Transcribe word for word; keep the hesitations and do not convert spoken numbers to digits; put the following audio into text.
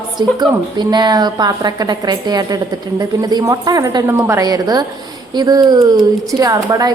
സ്റ്റിക്കും പിന്നെ പാത്രമൊക്കെ ഡെക്കറേറ്റ് ചെയ്യാനായിട്ട് എടുത്തിട്ടുണ്ട്. പിന്നെ ഇത് ഈ മുട്ട കണ്ടിട്ടുണ്ടെന്നും പറയരുത്, ഇത് ഇച്ചിരി അർബടായി.